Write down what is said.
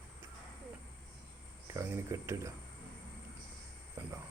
കവുങ്ങിന് കെട്ടിടുക കണ്ടോ.